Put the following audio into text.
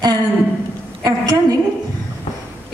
En erkenning.